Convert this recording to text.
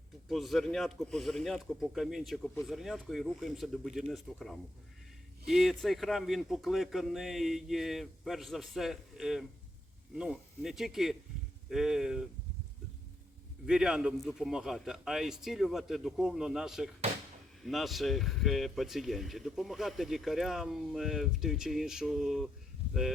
По зернятку, по зернятку, по камінчику, по зернятку і рухаємося до будівництва храму. І цей храм, він покликаний, перш за все, ну, не тільки вірянам допомагати, а й зцілювати духовно наших пацієнтів, допомагати лікарям в ту чи іншу.